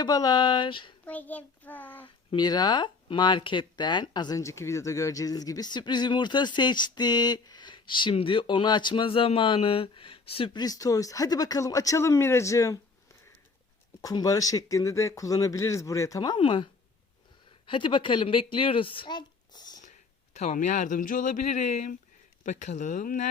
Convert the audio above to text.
Merhabalar. Merhaba. Mira marketten az önceki videoda göreceğiniz gibi sürpriz yumurta seçti. Şimdi onu açma zamanı. Sürpriz toys. Hadi bakalım açalım Miracığım. Kumbara şeklinde de kullanabiliriz buraya, tamam mı? Hadi bakalım, bekliyoruz. Evet. Tamam, yardımcı olabilirim. Bakalım.